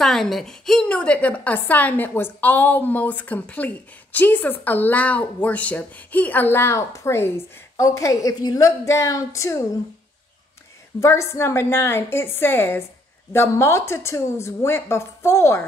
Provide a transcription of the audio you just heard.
Assignment. He knew that the assignment was almost complete. Jesus allowed worship. He allowed praise. Okay, if you look down to verse number 9, it says, the multitudes went before.